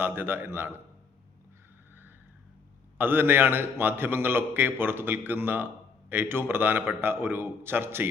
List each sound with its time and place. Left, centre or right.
0.0 s a man's voice: right
3.0 s a man's voice: right